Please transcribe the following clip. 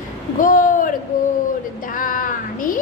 ગોળ ગોળ ધાણી.